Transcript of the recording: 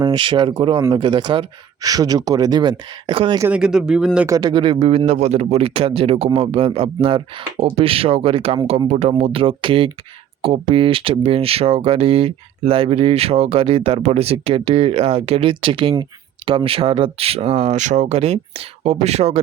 Share করে অন্যকে দেখার সুযোগ করে দিবেন। এখন এখানে কিন্তু বিভিন্ন ক্যাটাগরি বিভিন্ন পদের পরীক্ষা, যেরকম আপনার অফিস সহকারী কাম কম্পিউটার মুদ্রাক্ষিক, কপিস্ট, বেঞ্চ সহকারী, লাইব্রেরি সহকারী, তারপরে হচ্ছে ক্রেডিট চেকিং কাম সারাত সহকারী, অফিস সহকারী।